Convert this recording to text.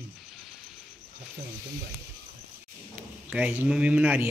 Guys, mummy बना रही है।